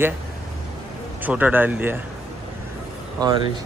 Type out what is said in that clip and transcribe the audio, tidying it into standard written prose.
है, छोटा डायल लिया है। और।